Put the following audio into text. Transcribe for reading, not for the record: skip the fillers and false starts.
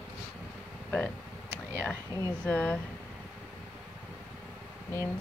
But yeah, he's needing